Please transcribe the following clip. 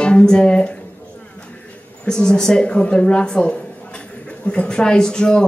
And this is a set called The Raffle, like a prize draw.